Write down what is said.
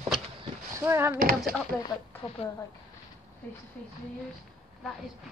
Sorry I haven't been able to upload like proper like face-to-face videos. That is